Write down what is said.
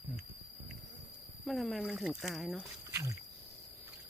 มันทำไมมันถึงตายเนาะ